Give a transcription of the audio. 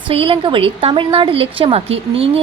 ശ്രീലങ്ക വഴി തമിഴ്നാട് ലക്ഷ്യമാക്കി നീങ്ങിയ.